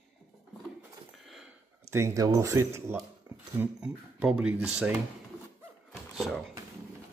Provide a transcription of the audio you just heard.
I think they will fit probably the same. So.